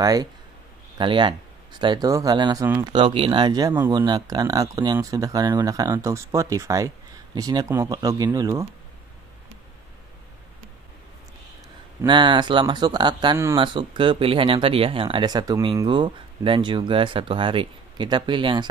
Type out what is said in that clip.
Kalian. Setelah itu kalian langsung login aja menggunakan akun yang sudah kalian gunakan untuk Spotify. Di sini aku mau login dulu. Nah, setelah masuk akan masuk ke pilihan yang tadi ya, yang ada satu minggu dan juga satu hari. Kita pilih yang